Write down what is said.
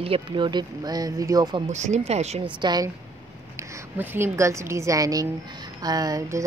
Uploaded video of a Muslim fashion style, Muslim girls designing.